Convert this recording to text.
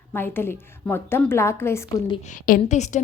మైథిలి మొత్తం బ్లాక్ వేసుకుంది. ఎంత ఇష్టం.